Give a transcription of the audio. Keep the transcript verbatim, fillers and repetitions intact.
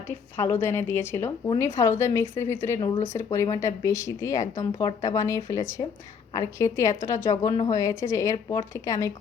ফালুদা এনে দিয়েছিল। উনি ফালুদা মিক্সের ভিতরে নুডলসের পরিমাণটা বেশি দিয়ে একদম ভর্তা বানিয়ে ফেলেছে, আর খেতে এতটা জঘন্য হয়েছে যে এরপর থেকে আমি।